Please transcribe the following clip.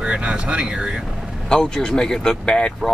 Very nice hunting area. Poachers make it look bad for